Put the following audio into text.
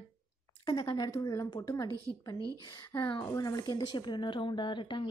அந்த கண்ணாடி தூளெல்லாம் போட்டு மறுபடியும் ஹீட் பண்ணி நம்மளுக்கு எந்த ஷேப்பில் வேணும், ரவுண்டாக, ரெக்டாங்கிள்.